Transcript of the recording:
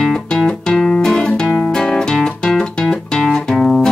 (no speech)